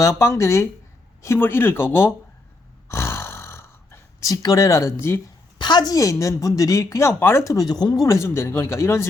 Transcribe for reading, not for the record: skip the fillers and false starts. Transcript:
빵들이 힘을 잃을 거고, 직거래라든지 타지에 있는 분들이 그냥 팔레트로 이제 공급을 해주면 되는 거니까 이런 식으로.